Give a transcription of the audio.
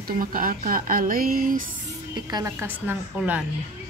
Ito makaakaalis, ikalakas ng ulan.